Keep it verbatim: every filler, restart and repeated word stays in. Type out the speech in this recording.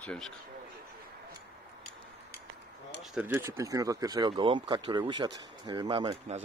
Ciężko. czterdzieści pięć minut od pierwszego gołąbka, który usiadł. Mamy na